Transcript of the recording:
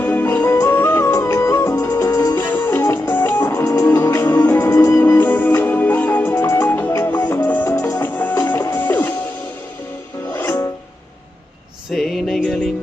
சேனைகளின்.